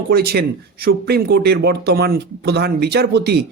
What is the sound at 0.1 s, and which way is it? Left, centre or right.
Speech, right.